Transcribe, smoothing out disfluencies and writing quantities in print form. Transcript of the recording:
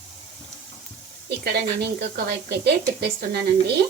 ఇక్కడ నేను ఇంకొక వైపుకి అయితే తిప్పేస్తున్నానండి.